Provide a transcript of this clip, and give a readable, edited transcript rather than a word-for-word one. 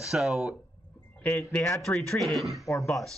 So They have to retreat it or bust.